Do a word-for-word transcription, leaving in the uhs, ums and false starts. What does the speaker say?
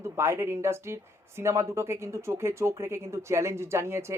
বাইরের ইন্ডাস্ট্রির সিনেমা দুটোকে কিন্তু চোখে চোখ রেখে কিন্তু চ্যালেঞ্জ জানিয়েছে।